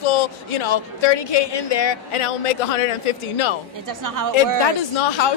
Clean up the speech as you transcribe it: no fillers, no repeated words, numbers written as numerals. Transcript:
You know, 30K in there and I will make 150. No. That's not how it works. That is not how